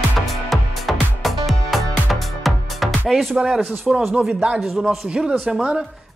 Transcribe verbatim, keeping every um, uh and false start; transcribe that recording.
É isso, galera. Essas foram as novidades do nosso Giro da Semana.